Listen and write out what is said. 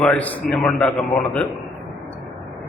Guys, നമ്മൾ ഉണ്ടാക്കാൻ പോണത്.